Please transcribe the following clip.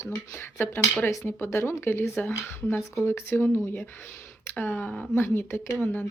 Це прям корисні подарунки. Ліза у нас колекціонує магнітики. Вона